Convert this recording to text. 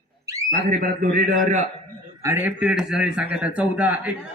माघारी परतलो रेडर आणि एम्प्टी रेडर झालेली सांगत 14-1.